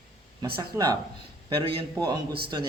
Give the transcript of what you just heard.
Masaklap. Pero yun po ang gusto.